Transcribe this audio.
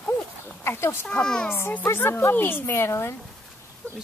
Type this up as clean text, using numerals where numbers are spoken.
Are those puppies? Where's the puppies, Madeline?